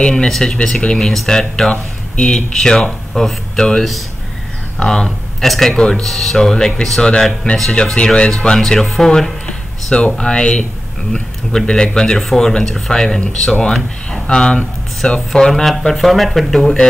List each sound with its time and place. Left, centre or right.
0.0 s speech: centre
1.7 s speech: left
2.3 s speech: centre
4.8 s speech: centre